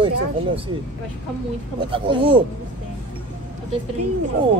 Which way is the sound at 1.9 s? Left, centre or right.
Centre.